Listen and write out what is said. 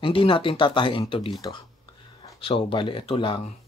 Hindi natin tatahiin to dito. So, bali ito lang.